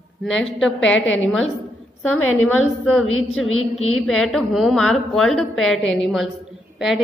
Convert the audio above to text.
Next, pet animals. Some animals which we keep at home are called pet animals. Pet.